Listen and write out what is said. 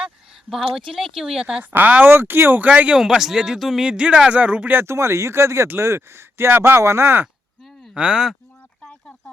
भावाची लय किव येत असते. अहो, किव काय घेऊन बसले ती तुम्ही? 1500 रुपया तुम्हाला विकत घेतलं त्या भावाना. हा. मग आता काय करता?